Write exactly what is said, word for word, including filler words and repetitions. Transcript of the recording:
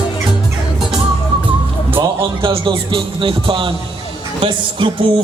Bo on każdą z pięknych pań bez skrupułów.